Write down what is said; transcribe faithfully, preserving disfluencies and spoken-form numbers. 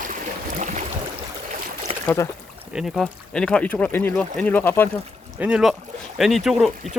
가자. 애니 가. 애니 가. 이쪽으로. 애니 일로 와. 애니 일로 와. 아빠한테 와. 애니 일로 와. 애니 이쪽으로. 이쪽.